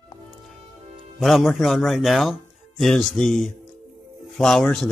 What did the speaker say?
What I'm working on right now is the flowers in